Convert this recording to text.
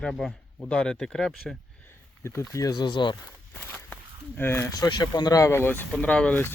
Треба ударити крепше, і тут є зазор. Що ще понравилось? Понравились.